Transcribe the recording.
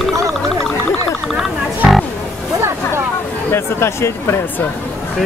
Essa tá cheia de pressa.